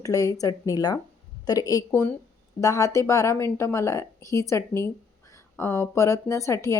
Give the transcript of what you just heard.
चटणीला. तर एकूण 10 ते 12 मिनटं मला ही चटणी परतण्यासाठी.